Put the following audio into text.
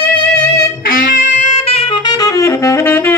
(no speech)